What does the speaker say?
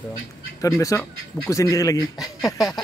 Tahun besok buku sendiri lagi.